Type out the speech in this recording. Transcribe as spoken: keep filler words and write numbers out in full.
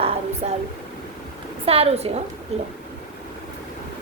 સારું સારું સારું છે હો, લો.